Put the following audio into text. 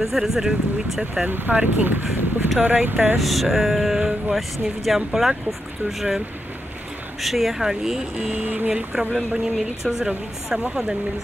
Zarezerwujcie ten parking, bo wczoraj też właśnie widziałam Polaków, którzy przyjechali i mieli problem, bo nie mieli co zrobić z samochodem. Mieli